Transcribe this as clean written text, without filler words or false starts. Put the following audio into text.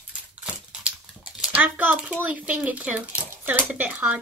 I've got a poorly finger too, so it's a bit hard.